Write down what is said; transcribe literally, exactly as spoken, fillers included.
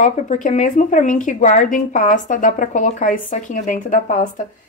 Porque mesmo pra mim que guardo em pasta, dá pra colocar esse saquinho dentro da pasta.